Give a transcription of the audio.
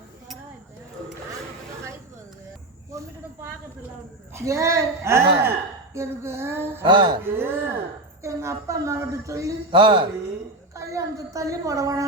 ஏன் எனக்கு எங்க அப்பா அம்மா கிட்ட சொல்லி கல்யாணத்தை தள்ளி போட வேணாம்.